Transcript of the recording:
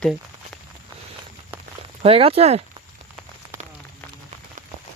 হয়ে গেছে।